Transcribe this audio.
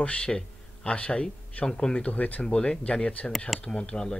আসায় সংক্রমিত হয়েছেন বলে জানিয়েছেন স্বাস্থ্য মন্ত্রণালয়।